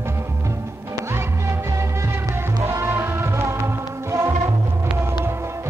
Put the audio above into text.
Like a